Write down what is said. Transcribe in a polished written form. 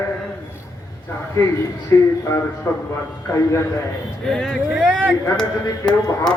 যাকে ইচ্ছে তার সম্মান কাইরা নেয়। এখানে যদি কেউ ভাব।